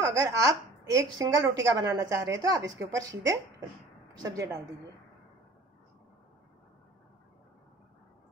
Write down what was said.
अगर आप एक सिंगल रोटी का बनाना चाह रहे हैं तो आप इसके ऊपर सीधे सब्जियां डाल दीजिए।